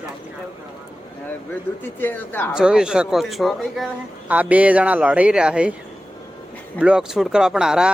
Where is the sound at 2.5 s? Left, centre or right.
Centre.